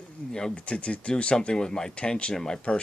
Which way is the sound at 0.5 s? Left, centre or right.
Left.